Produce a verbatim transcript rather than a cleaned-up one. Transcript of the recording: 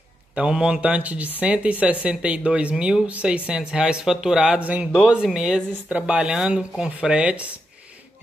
Então, um montante de cento e sessenta e dois mil e seiscentos reais faturados em doze meses, trabalhando com fretes.